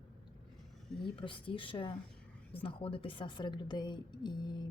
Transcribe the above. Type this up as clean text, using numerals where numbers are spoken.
Їй простіше знаходитися серед людей і.